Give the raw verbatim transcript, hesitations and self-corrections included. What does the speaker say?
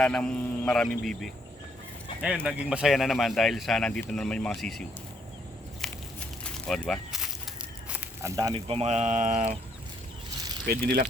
Ng maraming bibi. Ngayon, naging masaya na naman dahil sa nandito na naman yung mga sisiw. O, di ba? Ang dami pa mga pwede nilang.